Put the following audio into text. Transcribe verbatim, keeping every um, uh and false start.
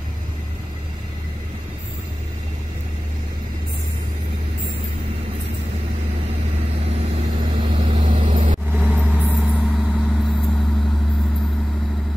(no speech)